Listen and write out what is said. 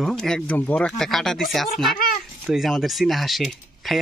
একদম বড় একটা কাটা দিছে আসমা। তো এই যে আমাদের চীনা হাঁসে।